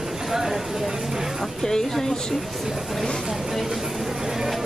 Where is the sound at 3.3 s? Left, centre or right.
Centre.